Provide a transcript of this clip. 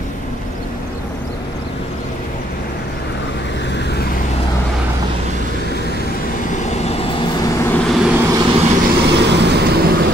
(no speech)